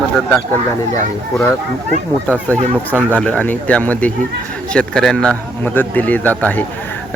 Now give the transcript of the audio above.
मदत दाखल झालेली आहे. पुरा खूप मोठं असं हे नुकसान झालं आणि त्यामध्येही शेतकऱ्यांना मदत दिली जात आहे.